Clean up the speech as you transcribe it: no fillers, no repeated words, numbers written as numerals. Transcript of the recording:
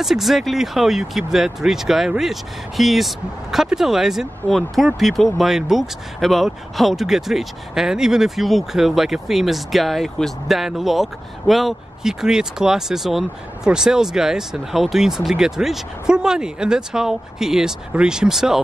That's exactly how you keep that rich guy rich. He is capitalizing on poor people buying books about how to get rich. And even if you look like a famous guy who is Dan Lok, well, he creates classes on for sales guys and how to instantly get rich for money. And that's how he is rich himself.